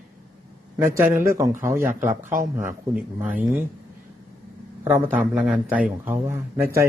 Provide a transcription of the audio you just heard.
ในใจลึกๆของเขาอยากกลับเข้ามาหาคุณอีกไหม เรามาถามพลังงานใจของเขาว่า ในใจ